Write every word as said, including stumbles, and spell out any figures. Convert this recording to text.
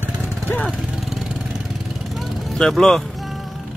C'est bleu.